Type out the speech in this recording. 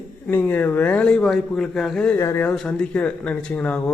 நீங்கள் வேலை வாய்ப்புகளுக்காக யாரையாவது சந்திக்க நினச்சிங்கனாவோ.